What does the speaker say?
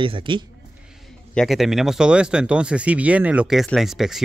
Aquí. Ya que terminemos todo esto, entonces sí viene lo que es la inspección.